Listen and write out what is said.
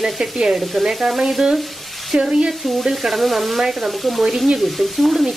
ചീനച്ചട്ടിയാണ് എടുക്കുന്നത്. കാരണം ഇത് ചെറിയ ചൂടിൽ കിടന്ന് നന്നായിട്ട് നമുക്ക് മൊരിഞ്ഞ് കിട്ടും. ചൂട്.